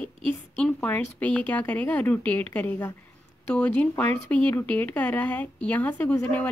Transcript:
इन points पे ये क्या करेगा, रोटेट करेगा। तो जिन पॉइंट्स पे ये रोटेट कर रहा है, यहाँ से गुजरने वाले।